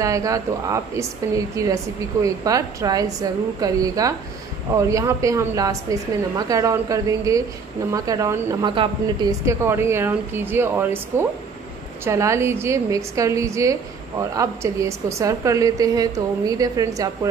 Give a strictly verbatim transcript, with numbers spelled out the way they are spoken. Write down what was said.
आएगा। तो आप इस पनीर की रेसिपी को एक बार ट्राई ज़रूर करिएगा। और यहाँ पे हम लास्ट में इसमें नमक ऐड ऑन कर देंगे। नमक ऐड ऑन नमक आप अपने टेस्ट के according add on कीजिए और इसको चला लीजिए, मिक्स कर लीजिए। और अब चलिए इसको सर्व कर लेते हैं। तो उम्मीद है फ्रेंड्स आपको।